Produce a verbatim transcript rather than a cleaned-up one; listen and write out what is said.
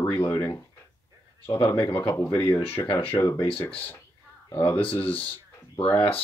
Reloading. So I thought I'd make them a couple videos to kind of show the basics. Uh, this is brass.